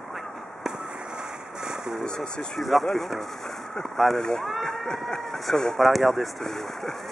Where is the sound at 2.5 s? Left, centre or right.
Centre.